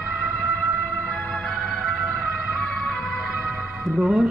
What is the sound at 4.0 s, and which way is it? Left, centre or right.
Speech, centre.